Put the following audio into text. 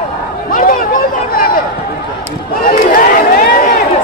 मार दो, गोल मार।